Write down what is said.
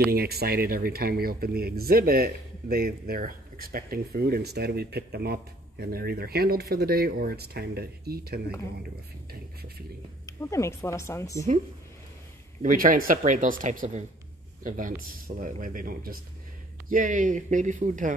Getting excited every time we open the exhibit, they're expecting food. Instead, we pick them up and they're either handled for the day or it's time to eat, and they go into a feed tank for feeding. Well, that makes a lot of sense. Mm-hmm. We try and separate those types of events so that way they don't just, yay, maybe food time.